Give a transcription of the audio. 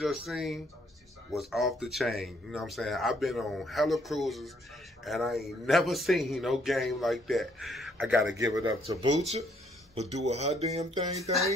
Just seen was off the chain. You know what I'm saying? I've been on hella cruises and I ain't never seen no game like that. I gotta give it up to Boocha for doing her damn thing.